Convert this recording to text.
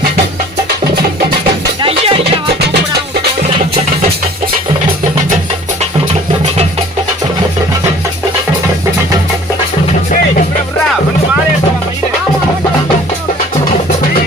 வந்து மாலை.